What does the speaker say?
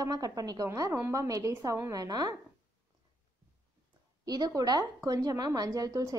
Cut பண்ணிக்கோங்க, ரொம்ப மெலிசாவும் வேணாம். இது கூட கொஞ்சமாக மஞ்சள் தூள்.